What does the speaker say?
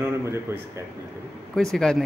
उन्होंने मुझे कोई शिकायत नहीं करी। कोई शिकायत नहीं।